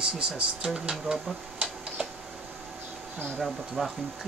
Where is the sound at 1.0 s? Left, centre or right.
Centre.